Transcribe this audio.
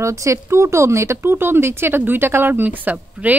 হচ্ছে two tone, এটা two tone দিচ্ছে, এটা দুইটা colour mix up, red.